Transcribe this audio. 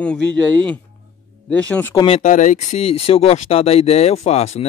Um vídeo aí, deixa nos comentários aí que se eu gostar da ideia eu faço, né?